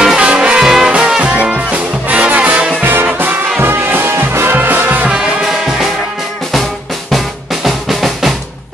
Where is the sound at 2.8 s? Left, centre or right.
Right.